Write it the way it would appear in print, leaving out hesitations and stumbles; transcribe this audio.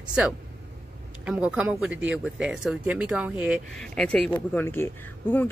So I'm going to come up with a deal with that. So let me go ahead and tell you what we're going to get. We're going to